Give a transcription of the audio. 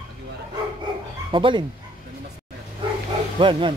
Mabalin. Wen, wen.